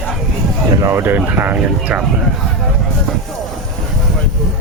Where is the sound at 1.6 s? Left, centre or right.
Centre.